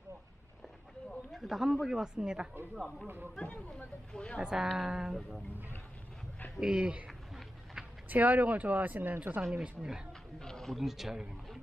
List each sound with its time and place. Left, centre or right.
1.3 s speech: centre
2.7 s speech: centre
3.3 s speech: centre
4.4 s speech: centre
6.6 s speech: centre
7.1 s a sound: centre
8.1 s speech: right
9.4 s speech: centre
10.1 s a sound: centre
10.8 s speech: centre